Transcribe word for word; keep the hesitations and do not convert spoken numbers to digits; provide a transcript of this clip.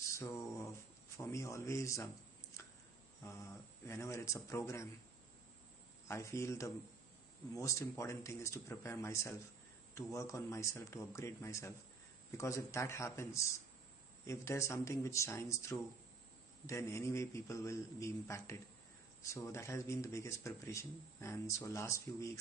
So uh, for me, always, um, uh, whenever it's a program, I feel the most important thing is to prepare myself, to work on myself, to upgrade myself. Because if that happens, if there's something which shines through, then anyway people will be impacted. So that has been the biggest preparation. And so last few weeks,